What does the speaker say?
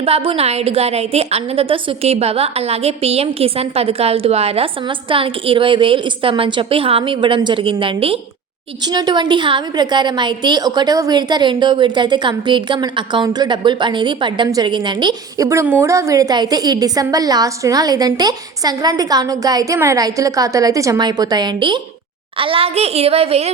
చంద్రబాబు నాయుడు గారు అయితే అన్నదాత సుఖీభవ అలాగే PM Kisan పథకాల ద్వారా సంవత్సరానికి 20,000 ఇస్తామని చెప్పి హామీ ఇవ్వడం జరిగిందండి. ఇచ్చినటువంటి హామీ ప్రకారం అయితే ఒకటవ విడత, రెండవ విడత అయితే కంప్లీట్గా మన అకౌంట్లో డబ్బులు అనేది పడడం జరిగిందండి. ఇప్పుడు మూడో విడత అయితే ఈ డిసెంబర్ లాస్ట్న లేదంటే సంక్రాంతి కానుకగా అయితే మన రైతుల ఖాతాలో అయితే జమ అయిపోతాయండి. అలాగే 20,000.